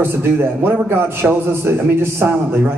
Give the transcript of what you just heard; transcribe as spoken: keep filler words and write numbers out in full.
Us to do that. Whatever God shows us, I mean, just silently, right?